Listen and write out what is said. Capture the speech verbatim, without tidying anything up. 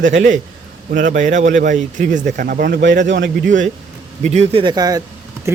দেখাইলে ওনারা ভাইয়েরা বলে ভাই থ্রি পিস দেখান। আবার অনেক ভাইয়েরা যে অনেক ভিডিও ভিডিওতে দেখা। থ্রি।